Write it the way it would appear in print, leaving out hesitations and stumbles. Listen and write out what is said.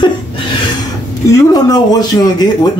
You don't know what you're gonna get with.